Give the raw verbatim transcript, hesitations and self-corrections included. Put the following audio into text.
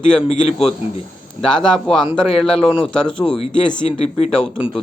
కొద్దిగా మిగిలిపోతుంది. దాదాపు అందరి ఇళ్లలోనూ తరచూ ఇదే సీన్ రిపీట్ అవుతుంటుంది.